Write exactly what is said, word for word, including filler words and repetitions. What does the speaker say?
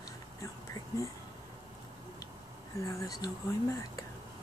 Now I'm pregnant, and now there's no going back.